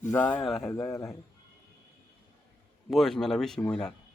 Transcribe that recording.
যায় আর আহে, যায় আর আহে। বয়স মেলা বেশি মহিলার।